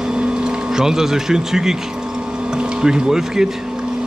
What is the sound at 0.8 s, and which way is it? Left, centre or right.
Speech, centre.